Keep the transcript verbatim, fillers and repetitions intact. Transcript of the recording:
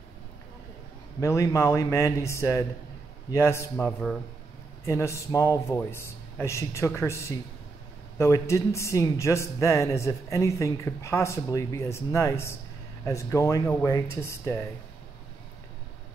Milly Molly Mandy said, "Yes, muvver," in a small voice, as she took her seat, though it didn't seem just then as if anything could possibly be as nice as going away to stay.